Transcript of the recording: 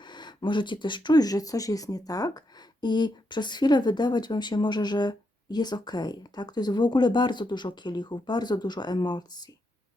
Możecie też czuć, że coś jest nie tak i przez chwilę wydawać Wam się może, że jest ok. Tak? To jest w ogóle bardzo dużo kielichów, bardzo dużo emocji.